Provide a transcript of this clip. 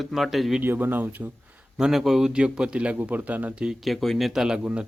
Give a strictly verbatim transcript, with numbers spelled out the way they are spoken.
માટે જ વિડીયો બનાવું છું. મને કોઈ ઉદ્યોગપતિ લાગુ પડતા નથી કે કોઈ નેતા લાગુ નથી.